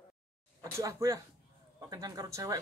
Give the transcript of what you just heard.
Aja ah, Boy ya. Kok kencan karo cewek.